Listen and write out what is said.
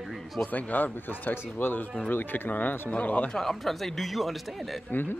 Degrees. Well, thank God, because Texas weather has been really kicking our ass. I'm not gonna lie. I'm trying to say, do you understand that? Mm-hmm.